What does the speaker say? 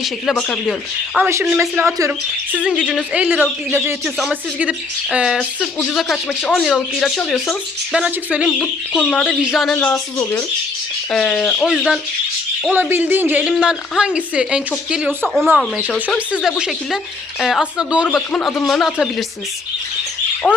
Şekilde bakabiliyorum. Ama şimdi mesela atıyorum sizin gücünüz 50 liralık bir ilaca yetiyorsa ama siz gidip sırf ucuza kaçmak için 10 liralık bir ilaç alıyorsanız ben açık söyleyeyim bu konularda vicdanen rahatsız oluyorum. O yüzden olabildiğince elimden hangisi en çok geliyorsa onu almaya çalışıyorum. Siz de bu şekilde aslında doğru bakımın adımlarını atabilirsiniz.